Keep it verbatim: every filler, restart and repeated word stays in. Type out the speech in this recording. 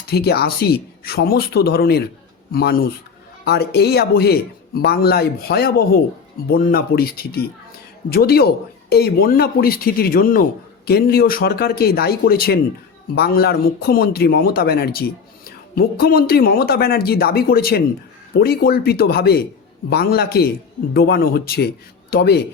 থেকে আশি সমস্ত ধরনের মানুষ। আর এই আবহে বাংলায় ভয়াবহ বন্যা পরিস্থিতি। যদিও এই বন্যা পরিস্থিতির জন্য কেন্দ্রীয় সরকারকেই দায়ী করেছেন বাংলার মুখ্যমন্ত্রী মমতা ব্যানার্জি। মুখ্যমন্ত্রী মমতা ব্যানার্জি দাবি করেছেন, পরিকল্পিতভাবে বাংলাকে ডোবানো হচ্ছে। তবে।